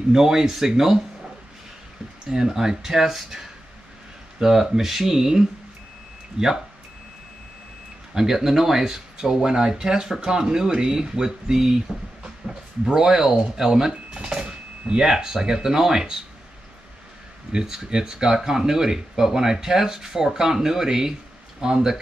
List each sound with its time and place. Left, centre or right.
0.1 s speech: centre
2.2 s speech: centre
8.1 s speech: centre
17.5 s speech: centre